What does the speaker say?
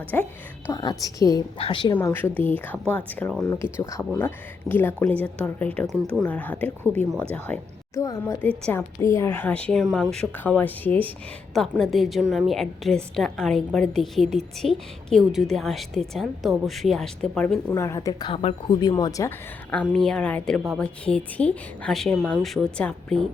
যায়। তো আজকে হাঁসের মাংস দিয়েই খাবো, আজকে আর অন্য কিছু খাবো না। গিলা কলিজার তরকারিটাও কিন্তু ওনার হাতের খুবই মজা হয়। তো আমাদের চাপড়ি আর হাঁসের মাংস খাওয়া শেষ। তো আপনাদের জন্য আমি অ্যাড্রেসটা আরেকবার দেখিয়ে দিচ্ছি, কেউ যদি আসতে চান তো অবশ্যই আসতে পারবেন। ওনার হাতের খাবার খুবই মজা। আমি আর আয়াতের বাবা খেয়েছি হাঁসের মাংস, চাপড়ি।